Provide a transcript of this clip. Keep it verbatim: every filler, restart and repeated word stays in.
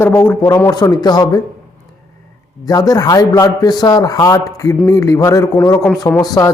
ডাক্তারবাবুর পরামর্শ নিতে হবে। যাদের high blood pressure, heart, kidney, লিভারের কোনো রকম সমস্যা।